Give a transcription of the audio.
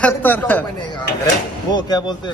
वो क्या बोलते हैं?